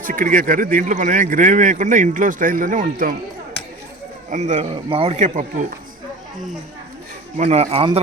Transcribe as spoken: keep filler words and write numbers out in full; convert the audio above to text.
చిక్కుడుకాయ కర్రీ. దీంట్లో మనం ఏం గ్రేవీ వేయకుండా ఇంట్లో స్టైల్లోనే వండుతాం. అండ్ మామిడికాయ పప్పు, మన ఆంధ్ర.